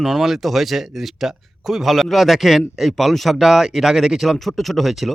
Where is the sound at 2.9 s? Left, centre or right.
Centre.